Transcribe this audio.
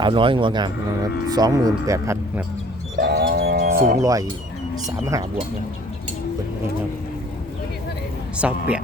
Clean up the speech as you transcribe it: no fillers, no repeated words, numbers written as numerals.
าวน้อยงัวงามนะครับ28,000นะครับ สูง135บวกนะครับ เป็นไงครับ28